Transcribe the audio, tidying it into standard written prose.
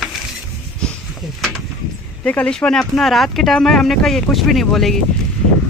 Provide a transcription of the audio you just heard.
देख अलिशबा ने अपना रात के टाइम है, हमने कहा ये कुछ भी नहीं बोलेगी।